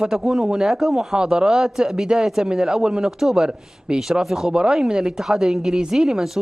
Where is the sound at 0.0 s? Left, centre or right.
Centre.